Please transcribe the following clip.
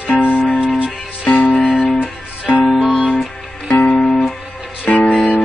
Difference between sleeping with someone and sleeping.